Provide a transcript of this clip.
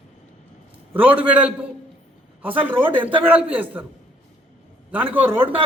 Road వెడల్పు, అసలు road ఎంత వెడల్పు చేస్తారు, దానికి రోడ్ మ్యాప్.